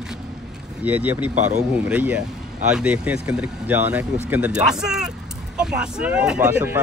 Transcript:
ये जी अपनी पारो घूम रही है। आज देखते हैं इसके अंदर जान है कि उसके अंदर जान है। बस। बस।